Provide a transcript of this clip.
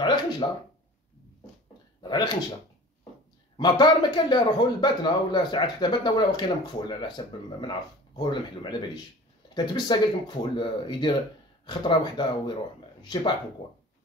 على خنشله، على خنشله. مطار ما كان لا، روحوا لباتنا ولا ساعات حتى باتنا ولا وقيله مقفول على حسب ما نعرف، مقفول ولا محلول ما على باليش. حتى تبسه قال لك مقفول، يدير خطره واحدة ويروح، je sais pas pourquoi.